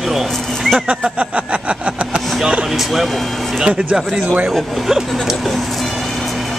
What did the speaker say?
Japanese huevo. See that? Japanese huevo.